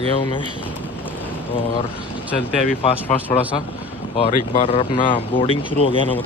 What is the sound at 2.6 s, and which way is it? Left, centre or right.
Speech, left.